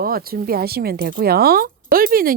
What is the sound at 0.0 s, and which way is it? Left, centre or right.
Speech, right.